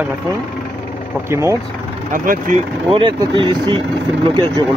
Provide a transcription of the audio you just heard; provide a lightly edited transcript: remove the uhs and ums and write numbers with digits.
À fond pour qu'il monte. Après tu relèves ton TGC qui fait le blocage du rouleau.